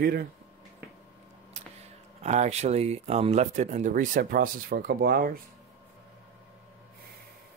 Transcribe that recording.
Computer. I actually left it in the reset process for a couple hours.